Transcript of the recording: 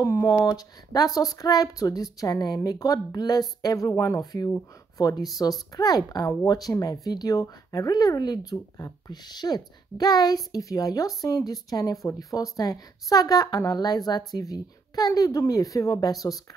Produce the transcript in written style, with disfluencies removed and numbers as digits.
Much that subscribe to this channel. May God bless every one of you for the subscribe and watching my video. I really, really do appreciate. Guys, if you are just seeing this channel for the first time, Saga Analyzer TV, kindly do me a favor by subscribing.